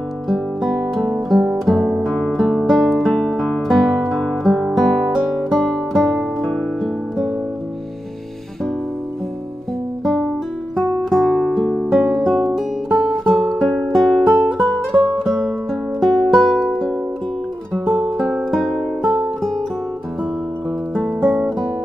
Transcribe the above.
(no speech)